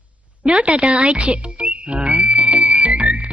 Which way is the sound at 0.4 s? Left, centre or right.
Right.